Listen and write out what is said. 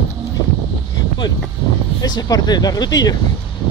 Bueno, esa es parte de la rutina.